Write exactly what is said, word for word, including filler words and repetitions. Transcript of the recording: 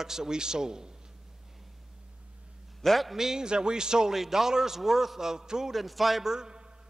That we sold. That means that we sold a dollar's worth of food and fiber.